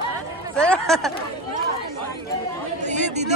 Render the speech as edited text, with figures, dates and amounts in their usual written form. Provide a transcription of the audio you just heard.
सही।